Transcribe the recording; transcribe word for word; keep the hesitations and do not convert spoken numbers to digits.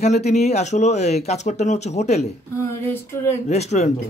এখানে তিনি আসলে কাজ করতেন হচ্ছে হোটেলে, রেস্টুরেন্ট রেস্টুরেন্টে।